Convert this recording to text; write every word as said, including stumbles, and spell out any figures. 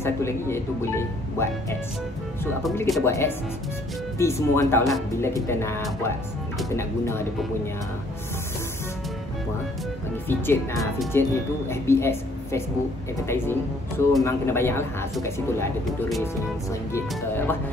Satu lagi iaitu boleh buat ads. So apabila kita buat ads, seperti semua orang tahu lah, bila kita nak buat, kita nak guna dia punya apa panggil featured, ha, featured iaitu F B Ads, Facebook Advertising. So memang kena bayar lah. Ha, so kat situ lah ada tutorial yang seringgit uh, apa.